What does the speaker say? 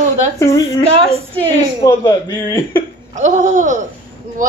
That's disgusting. Who spun that, Miri? Oh, what?